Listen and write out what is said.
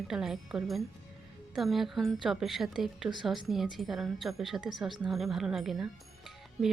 একটা লাইক করবেন। তো আমি এখন চপের সাথে একটু সস নিয়েছি, কারণ চপের সাথে সস না হলে ভালো লাগে না।